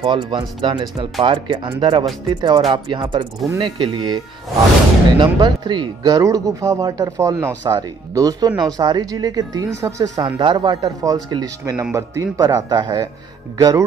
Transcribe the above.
Fall Vansda national park के अंदर अवस्थित है और आप यहां पर घूमने के लिए आ सकते हैं। नंबर 3, गरुड़ गुफा वाटरफॉल नवसारी। दोस्तों, नवसारी जिले के 3 सबसे शानदार वाटरफॉल्स की लिस्ट में नंबर 3 पर आता है गरुड़।